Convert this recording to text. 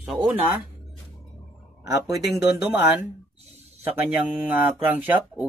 So una, pwedeng doon dumaan sa kanyang crankshaft o